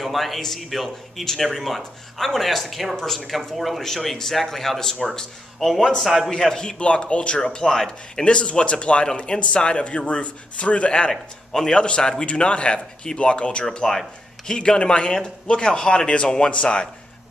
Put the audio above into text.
On my AC bill each and every month. I'm going to ask the camera person to come forward. I'm going to show you exactly how this works. On one side, we have HeatBlock Ultra applied, and this is what's applied on the inside of your roof through the attic. On the other side, we do not have HeatBlock Ultra applied. Heat gun in my hand, look how hot it is on one side.